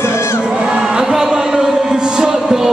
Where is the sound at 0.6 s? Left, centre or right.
Centre.